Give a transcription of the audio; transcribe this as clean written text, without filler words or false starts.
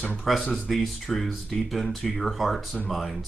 Impresses these truths deep into your hearts and minds.